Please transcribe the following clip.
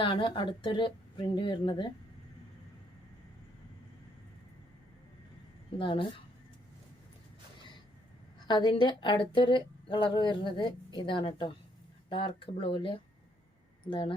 ഇതാണ് അടുത്തൊരു പ്രിന്റ് വരുന്നത്. ഇതാണ് അതിന്റെ അടുത്തൊരു കളർ വരുന്നത്. ഇതാണ് കേട്ടോ, ഡാർക്ക് ബ്ലൂവിൽ ഇതാണ്.